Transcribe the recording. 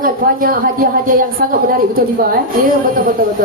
Banyak hadiah-hadiah yang sangat menarik, betul Diva eh? Ya, betul.